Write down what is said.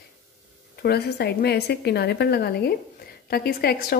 थोड़ा सा साइड में ऐसे किनारे पर लगा लेंगे ताकि इसका एक्स्ट्रा।